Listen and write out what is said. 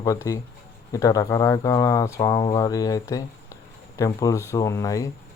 ఇట్లా రకరకాల స్వామివారి అయితే టెంపుల్స్ ఉన్నాయి.